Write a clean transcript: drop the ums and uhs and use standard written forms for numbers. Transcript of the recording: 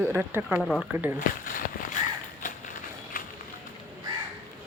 ഒരൊറ്റ കളർ ഓർക്കിഡേ ഉള്ളൂ.